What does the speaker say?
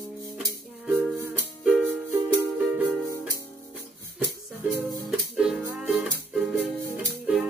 Satu, dua, dan tiga.